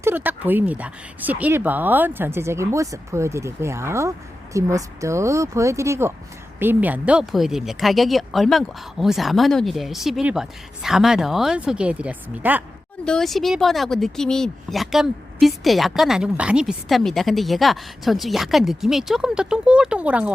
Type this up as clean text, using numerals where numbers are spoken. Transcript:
로 딱 보입니다. 11번 전체적인 모습 보여드리고요. 뒷모습도 보여드리고 밑면도 보여드립니다. 가격이 얼마인고? 4만원이래요. 11번 4만원 소개해드렸습니다. 도 11번하고 느낌이 약간 비슷해. 약간 아니고 많이 비슷합니다. 근데 얘가 전 좀 약간 느낌이 조금 더 동글동글한 것.